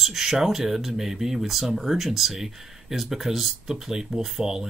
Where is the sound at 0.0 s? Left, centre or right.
Centre.